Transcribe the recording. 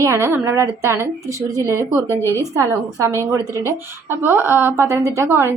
നമ്മളവിടെ അടുത്താണ്, തൃശ്ശൂർ ജില്ലയിൽ കൂർക്കഞ്ചേരി. സ്ഥലവും സമയം കൊടുത്തിട്ടുണ്ട്. അപ്പോൾ പത്തനംതിട്ട.